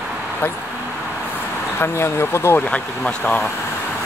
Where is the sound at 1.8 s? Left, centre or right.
Left.